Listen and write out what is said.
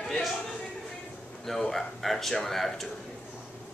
Bitch. No, actually, I'm an actor.